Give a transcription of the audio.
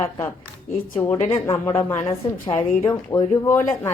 ഈ ചൂടിന് നമ്മുടെ മനസ്സും ശരീരവും ഒരുപോലെ.